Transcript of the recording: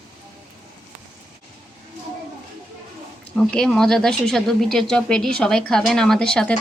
ওকে, মজাদার সুস্বাদু বিটের চপ রেডি। সবাই খাবেন, আমাদের সাথে।